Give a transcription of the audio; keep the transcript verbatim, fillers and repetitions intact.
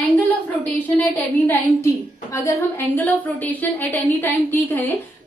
Angle of rotation at any time t, अगर हम angle of rotation at any time t कहें।